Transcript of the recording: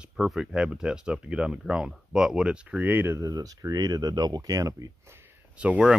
Perfect habitat stuff to get on the ground. But what it's created is it's created a double canopy. So where I'm